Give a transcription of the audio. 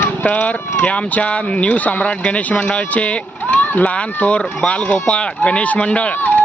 तर हे आमच्या न्यू सम्राट गणेश मंडळाचे लहान थोर बालगोपाळ गणेश मंडळ.